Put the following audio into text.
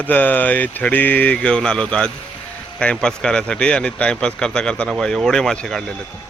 आज हे छडी घेऊन आलो होतो आज टाइमपास करायसाठी आणि टाइमपास करता करताना बघा एवढे मासे काढलेले आहेत.